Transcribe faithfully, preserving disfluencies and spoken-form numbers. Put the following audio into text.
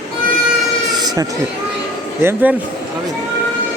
ఏం పేరు?